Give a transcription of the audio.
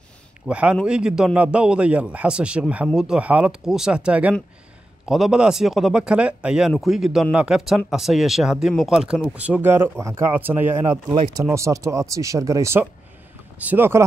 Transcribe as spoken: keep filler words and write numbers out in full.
Waxaanu eegi doonnaa, daawadayaal, Xasan Sheekh Maxamuud oo xaalad quusah taagan. Qodobadaas iyo qodobo kale ayaanu ku eegi doonnaa qaybtan. Hase yeeshee, haddii muuqaalkan uu ku soo gaaro, waxaan kaa codsanayaa inaad like-ta noo saarto, aad sii share garayso sidoo kale.